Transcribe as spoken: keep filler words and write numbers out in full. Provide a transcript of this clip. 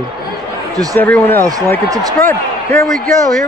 Just everyone else, like and subscribe. Here we go. Here.